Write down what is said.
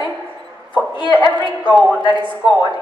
For every goal that is scored.